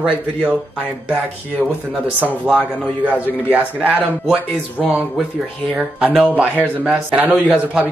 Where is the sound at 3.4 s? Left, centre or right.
Centre.